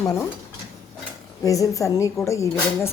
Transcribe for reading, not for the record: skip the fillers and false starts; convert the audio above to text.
మనం వెజిల్స్ అన్నీ కూడా ఈ విధంగా.